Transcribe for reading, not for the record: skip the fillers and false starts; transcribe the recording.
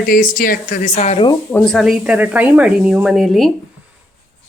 Tasty ಆಗ್ತದೆ ಸಾರು. ಒಂದು ಸಲ ಈ ಥರ ಟ್ರೈ ಮಾಡಿ ನೀವು ಮನೆಯಲ್ಲಿ.